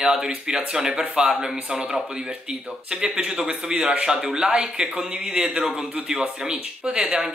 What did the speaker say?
Ha dato l'ispirazione per farlo e mi sono troppo divertito. Se vi è piaciuto questo video lasciate un like e condividetelo con tutti i vostri amici. Potete anche